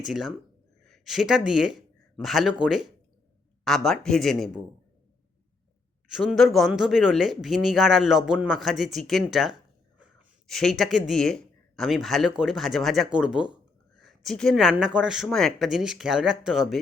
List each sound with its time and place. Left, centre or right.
0.0 s speech: centre
6.1 s speech: centre